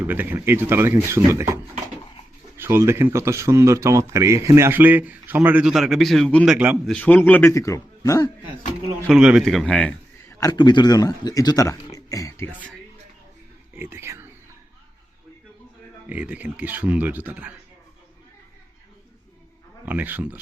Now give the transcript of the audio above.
দেখেন এই জুতাটা দেখেন কি সুন্দর, দেখেন শোল দেখেন কত সুন্দর চমৎকার। এখানে আসলে সম্রাটের জুতার একটা বিশেষ গুণ দেখলাম যে শোলগুলো ব্যতিক্রম না, শোলগুলো ব্যতিক্রম। হ্যাঁ, আর একটু ভিতরে দেও না এই জুতাটা, হ্যাঁ ঠিক আছে। এই দেখেন, এই দেখেন কি সুন্দর জুতাটা, অনেক সুন্দর।